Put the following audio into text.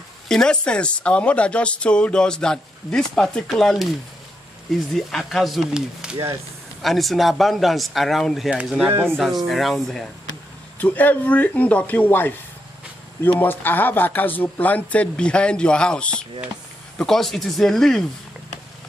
In essence, our mother just told us that this particular leaf is the akazu leaf. Yes. And it's in abundance around here. It's in abundance around here. To every Ndoki wife, you must have akazu planted behind your house. Yes. Because it is a leaf.